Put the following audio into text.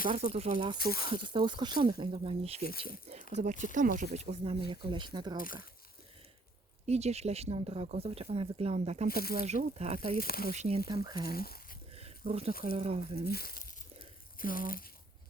Bardzo dużo lasów zostało skoszonych najnormalniej w świecie. O, zobaczcie, to może być uznane jako leśna droga. Idziesz leśną drogą, zobacz, jak ona wygląda. Tamta była żółta, a ta jest porośnięta mchem różnokolorowym. No.